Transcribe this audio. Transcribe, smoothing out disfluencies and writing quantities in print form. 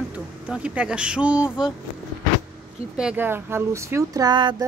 Então aqui pega chuva, aqui pega a luz filtrada.